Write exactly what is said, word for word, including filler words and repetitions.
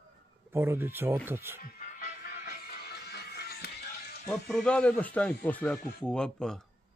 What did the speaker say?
Porodica, otac? Па продаде баща ми, после я купува, па.